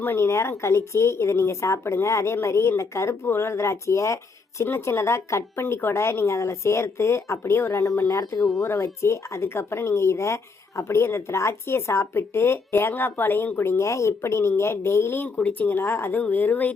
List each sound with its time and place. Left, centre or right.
0.0 s speech: left
0.3 s speech: left
4.6 s speech: left
15.4 s speech: left